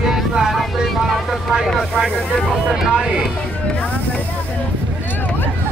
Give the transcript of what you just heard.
Auf jeden Fall auf der 2 oder 2 auf der 3.